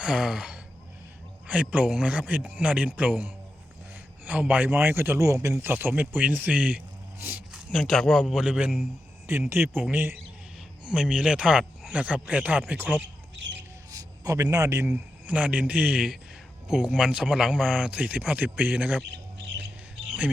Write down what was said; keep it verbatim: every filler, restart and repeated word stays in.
ให้โปร่งนะครับให้หน้าดินโปร่ง แล้วใบไม้ก็จะร่วงเป็นสะสมเป็นปุ๋ยอินทรีย์ เนื่องจากว่าบริเวณดินที่ปลูกนี้ ไม่มีแร่ธาตุนะครับแร่ธาตุไม่ครบ เพราะเป็นหน้าดินหน้าดินที่ปลูกมันสำปะหลังมา สี่สิบห้าสิบ ปีนะครับ